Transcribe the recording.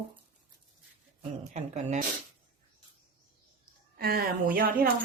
หั่นก่อนนะ หมูยอที่เรา